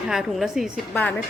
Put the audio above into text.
ค่ะถุงละ 40 บาทไม่